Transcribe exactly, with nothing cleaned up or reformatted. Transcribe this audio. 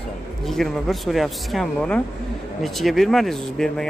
Yigirma bir so'rayapsiz, kam bor. Nechiga bermadingiz o'zi? Bermagan.